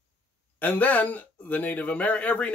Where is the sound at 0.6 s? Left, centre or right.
Left.